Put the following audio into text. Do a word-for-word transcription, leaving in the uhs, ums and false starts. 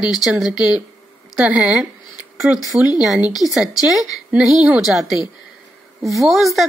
हरिश्चंद्र के तरह ट्रुथफुल यानी कि सच्चे नहीं हो जाते। Was the